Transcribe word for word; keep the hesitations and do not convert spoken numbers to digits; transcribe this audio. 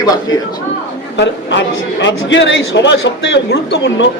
বাকি আছে। আর আজ আজকের এই সভায় সব থেকে গুরুত্বপূর্ণ।